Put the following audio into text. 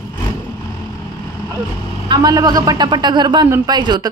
आम्हाला बघा पटापटा घर बांधून पाहिजे होतं.